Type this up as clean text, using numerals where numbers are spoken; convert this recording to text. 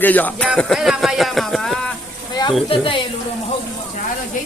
ကိစ္စ ရအဲ့ဒါမှရမှာပါ။ဘုရားဘုသက်သက်ရဲ့လို့တော့မဟုတ်ဘူးပေါ့။ဒါကတော့ရိတ်။